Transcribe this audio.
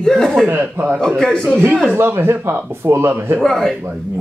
Doing that podcast. Okay, so he was loving hip hop before loving hip hop. Right. Like, you